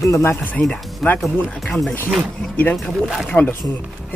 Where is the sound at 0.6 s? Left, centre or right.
Left.